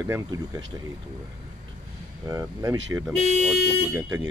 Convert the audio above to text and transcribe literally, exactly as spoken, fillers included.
Nem tudjuk este hét óra előtt. Nem is érdemes azt gondolni, hogy ilyen tenyér.